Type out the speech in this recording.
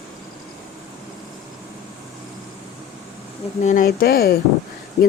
ఇక నేనైతే.